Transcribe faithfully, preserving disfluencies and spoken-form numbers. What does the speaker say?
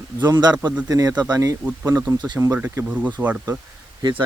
जोमदार पद्धतीने येतात आणि उत्पन्न तुमचं शंभर टक्के भरघोस वाढतं. हेच.